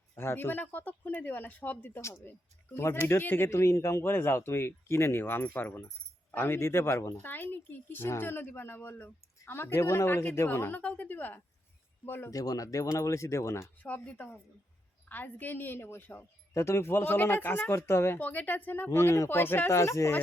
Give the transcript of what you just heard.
হ্যাঁ, দিবা না কতক্ষণে দিবা না, সব দিতে হবে। তুমি ছাড়া তোমার ভিডিওর থেকে কে দেবে? তুমি ইনকাম করে যাও, তুমি কিনে নিও, আমি পারবো না, আমি দিতে পারবো না। তাই নাকি? কিসের হ্যাঁ। জন্য দিবা না বলো? আমাকে দিবা না, দেবো না বলেছি, কাকে দিবা? দেবো না। অন্য কাউকে দিবা বলো? দেবো না, দেবো না বলেছি, দেবো না। সব দিতে হবে, আজকেই নিয়ে নেবো সব। তা তুমি বলো, চলো না, কাজ করতে হবে। পকেট আছে না? পকেটে পয়সা পকেট তো আছে না? আছে।